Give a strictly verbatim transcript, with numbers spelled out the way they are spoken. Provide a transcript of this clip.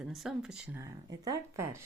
Ну, ми починаємо. І так, перше.